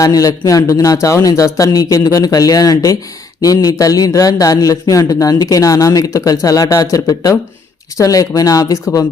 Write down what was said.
దాన్ని లక్ష్మి అంటుంది. నా చావు నేను చస్తాను నీకెందుకని కళ్యాణ్ అంటే, నేను నీ తల్లినిరా అని దాన్ని లక్ష్మి అంటుంది. అందుకే నా అనామికతో కలిసి అలా టార్చర్ పెట్టావు, ఇష్టం లేకపోయినా ఆఫీస్కి.